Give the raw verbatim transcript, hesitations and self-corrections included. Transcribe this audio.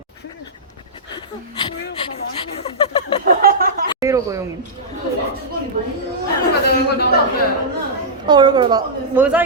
브이로그 용인. 어, 얼굴 나 모자.